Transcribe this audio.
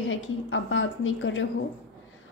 है कि आप बात नहीं कर रहे हो।